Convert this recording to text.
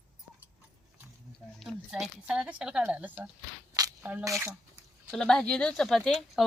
तुमचं आहे ते सगळं कशाला काढायला सर? काढू नका. तुला भाजी देऊ, चपाती?